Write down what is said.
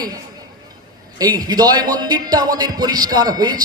এই হৃদয় মন্দিরটা আমাদের পরিষ্কার হয়েছে।